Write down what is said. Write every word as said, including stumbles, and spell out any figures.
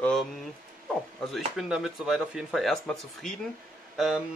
Ähm, ja, also ich bin damit soweit auf jeden Fall erstmal zufrieden. Ähm,